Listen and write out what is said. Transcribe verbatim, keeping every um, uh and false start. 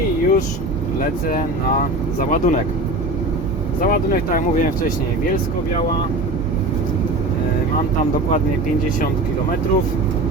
I już lecę na załadunek. Załadunek, tak jak mówiłem wcześniej, Bielsko-Biała. Mam tam dokładnie pięćdziesiąt kilometrów.